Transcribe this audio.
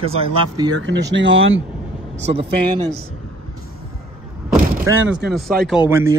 Because I left the air conditioning on, so the fan is going to cycle when the